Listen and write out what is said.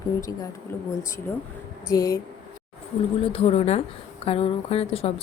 Security গার্ডগুলো বলছিল যে ফুলগুলো ধরো না, কারণ ওখানে তো সব।